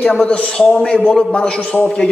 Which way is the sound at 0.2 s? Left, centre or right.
Left.